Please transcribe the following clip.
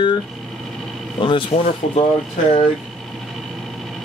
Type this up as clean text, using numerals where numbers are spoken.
On this wonderful dog tag.